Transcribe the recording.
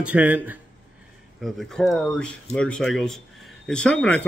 Content of the cars, motorcycles. It's something I